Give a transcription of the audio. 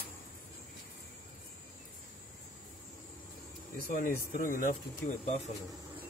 This one is strong enough to kill a buffalo.